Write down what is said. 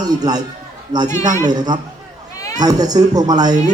อีกหลายหลายที่นั่งเลยนะครับ ใครจะซื้อพวงมาลัย